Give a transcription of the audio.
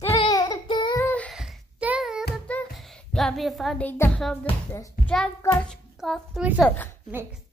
Gotta be a funny of this Jack got three so mix.